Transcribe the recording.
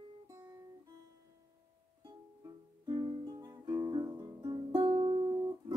(no speech)